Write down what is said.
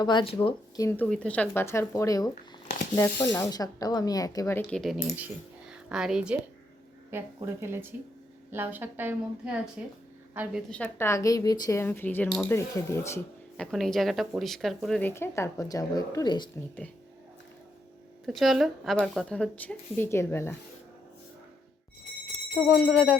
বাছবো, কিন্তু বিথো শাক বাছার পরেও দেখো লাউ শাকটাও আমি একেবারে কেটে নিয়েছি। আর এই যে প্যাক করে ফেলেছি, লাউ শাকটা এর মধ্যে আছে, আর বেথো শাকটা আগেই বেছে আমি ফ্রিজের মধ্যে রেখে দিয়েছি। এখন এই জায়গাটা পরিষ্কার করে রেখে তারপর যাব একটু রেস্ট নিতে। তো চলো আবার কথা হচ্ছে বিকেলবেলা। তো বন্ধুরা দেখো।